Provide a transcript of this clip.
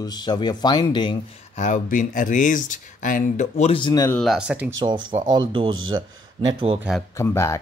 We are finding have been erased and original settings of all those network have come back.